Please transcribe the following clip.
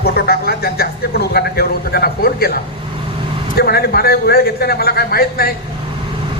Photo टाकला, त्यांच्या हस्ते पण उद्घाटन ठेवलं होतं. त्यांना फोन केला, ते म्हणाले मला एक वेळ घेतला नाही, मला काय माहित नाही.